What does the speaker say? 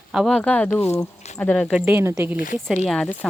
ಆವಾಗ ಅದು ಅದರ ಗಡ್ಡೆಯನ್ನು ತೆಗಿಲಿಕ್ಕೆ ಸರಿಯಾದ ಸಮಯ.